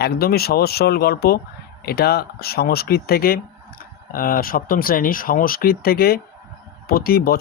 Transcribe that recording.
একদমই সহজ সরল গল্প। এটা সংস্কৃত থেকে, সপ্তম শ্রেণী সংস্কৃত থেকে প্রতি।